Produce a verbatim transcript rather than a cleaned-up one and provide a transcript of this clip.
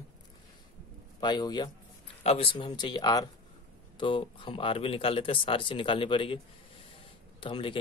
पाई हो गया। अब इसमें हम चाहिए आर, तो हम आर भी निकाल लेते हैं, सारी चीज़ निकालनी पड़ेगी। तो हम लिखेंगे।